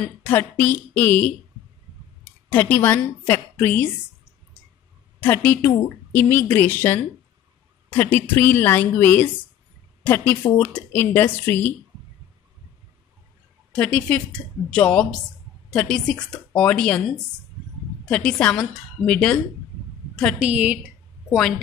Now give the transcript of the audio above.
30A, 31 factories, 32 immigration, 33 language, 34th industry, 35th jobs, 36th audience, 37th middle, 38 quantity.